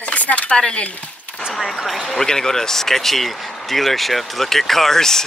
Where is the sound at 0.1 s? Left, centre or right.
Left.